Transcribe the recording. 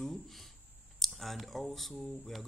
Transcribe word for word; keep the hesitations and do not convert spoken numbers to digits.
And also we are